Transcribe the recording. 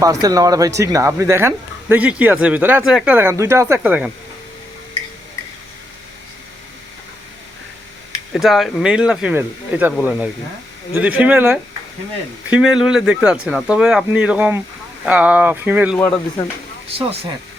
Parcel নেওয়াটা ভাই ঠিক না। আপনি দেখেন দেখি কি আছে ভিতরে। আচ্ছা একটা দেখান, দুইটা আছে, একটা দেখান। এটা মেল না ফিমেল এটা বলেন আর কি। যদি ফিমেল হয়, ফিমেল। ফিমেল হলে দেখতে পাচ্ছি না, তবে আপনি এরকম ফিমেল অর্ডার দিচ্ছেন। So sad.